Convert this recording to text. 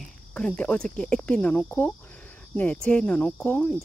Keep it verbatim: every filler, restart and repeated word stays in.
그런데 어저께 액비 넣어놓고, 네, 재 넣어놓고 이제.